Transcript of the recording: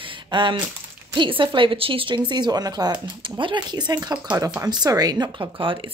Pizza flavoured cheese strings. These were on a club. Why do I keep saying Clubcard offer? I'm sorry, not Clubcard. It's